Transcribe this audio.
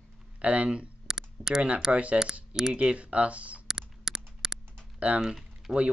And then during that process, you give us what you